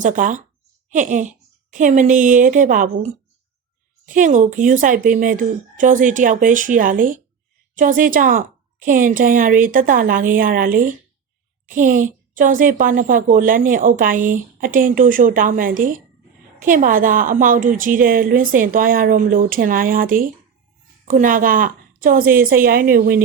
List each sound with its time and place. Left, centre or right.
0.0 s a woman's voice: right